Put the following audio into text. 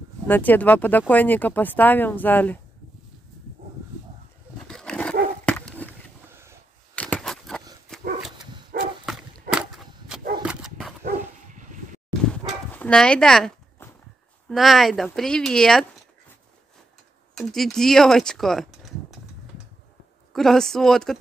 На те два подоконника поставим в зале. Найда! Найда, привет! Где девочка? Красотка.